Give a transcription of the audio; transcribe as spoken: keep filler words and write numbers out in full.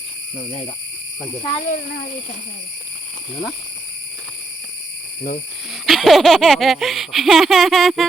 ഞാൻ ഇടാം, കാണിച്ചു തരാം. ശാലയിൽ. എന്നാ? നോ.